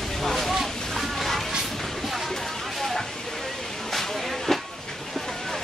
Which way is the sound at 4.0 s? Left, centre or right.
Centre.